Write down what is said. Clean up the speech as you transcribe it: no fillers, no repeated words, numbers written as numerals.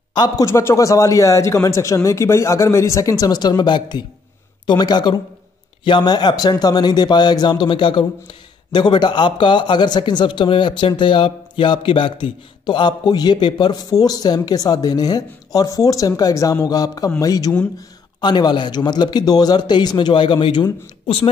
अब कुछ बच्चों का सवाल यह आया जी कमेंट सेक्शन में कि भाई अगर मेरी सेकंड सेमेस्टर में बैक थी तो मैं क्या करूं, या मैं एब्सेंट था, मैं नहीं दे पाया एग्जाम, तो मैं क्या करूं। देखो बेटा, आपका अगर सेकंड सेमेस्टर में एब्सेंट थे आप या आपकी बैक थी तो आपको ये paper fourth same के साथ देने हैं और फोर्थ सेम का एग्जाम होगा आपका मई जून आने वाला है, जो मतलब कि 2023 में जो आएगा मई जून, उसमें।